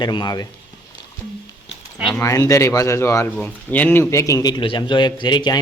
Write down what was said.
આવે. આમાં અંદર પાછા જો આલ્બમ, એનું પેકિંગ કેટલું છે આમ જો એક જરીકે.